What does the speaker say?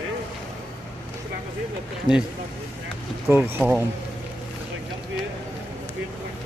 នេះគោក្រហម។